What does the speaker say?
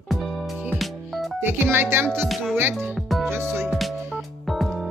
Okay. Taking my time to do it, just so you.